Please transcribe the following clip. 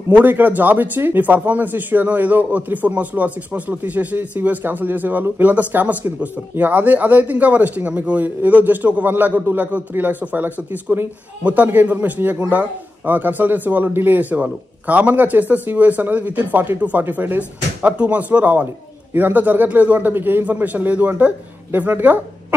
మూడు, ఇక్కడ జాబ్ ఇచ్చి మీ పర్ఫార్మెన్స్ ఇష్యూ అనో ఏదో 3-4 మంత్స్ లో 6 మంత్స్ లో తీసేసి సిఓఎస్ క్యాన్సిల్ చేసేవాళ్ళు, వీళ్ళంతా స్కామర్స్ కిందకి వస్తారు. ఇక అదైతే ఇంకా వరెస్ట్. ఇంకా మీకు ఏదో జస్ట్ ఒక 1 lakh, 2 lakh, 3 lakhs, 5 lakhs తీసుకుని మొత్తానికి ఇన్ఫర్మేషన్ ఇవ్వకుండా కన్సల్టెన్సీ వాళ్ళు డిలే చేసేవాళ్ళు. కామన్ గా చేస్తే సిఓఎస్ అనేది within 40 to 45 days ఆ 2 మంత్స్ లో రావాలి. ఇదంతా జరగట్లేదు అంటే, మీకు ఏ ఇన్ఫర్మేషన్ లేదు అంటే డెఫినెట్గా.